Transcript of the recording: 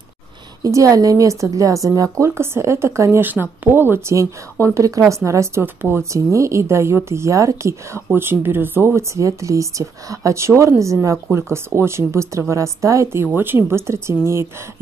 Идеальное место для замиокулькаса – это, конечно, полутень. Он прекрасно растет в полутени и дает яркий, очень бирюзовый цвет листьев. А черный замиокулькас очень быстро вырастает и очень быстро темнеет.